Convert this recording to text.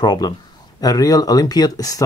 Problem. A real Olympiad.